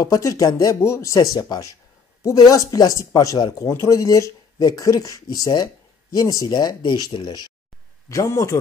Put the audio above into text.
Kapatırken de bu ses yapar. Bu beyaz plastik parçalar kontrol edilir ve kırık ise yenisiyle değiştirilir. Cam motoru.